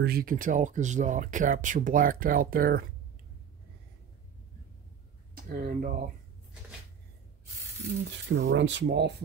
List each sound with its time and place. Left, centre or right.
0.0 s speech: right
5.3 s speech: right
8.3 s speech: right